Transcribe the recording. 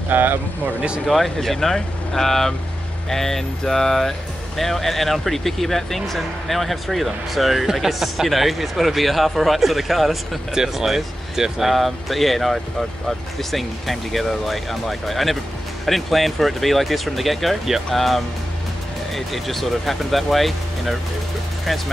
I'm more of a Nissan guy, as you know, and I'm pretty picky about things, and now I have three of them. So I guess, you know, it's got to be a half alright sort of car, doesn't it? Definitely, definitely. But yeah, no, this thing came together like, unlike I didn't plan for it to be like this from the get-go. Yeah. It just sort of happened that way. You know, transformation.